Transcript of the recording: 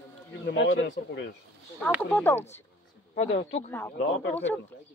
И внимавай да не се порежеш. Малко по-долу. По-долу тук? Да, перфектно.